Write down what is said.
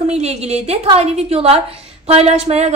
Ile ilgili detaylı videolar paylaşmaya